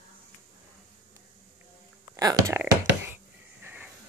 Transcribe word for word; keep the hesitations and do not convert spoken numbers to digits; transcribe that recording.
I'm tired.